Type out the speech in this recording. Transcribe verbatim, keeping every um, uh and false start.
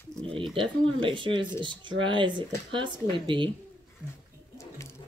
Yeah, you definitely wanna make sure it's as dry as it could possibly be.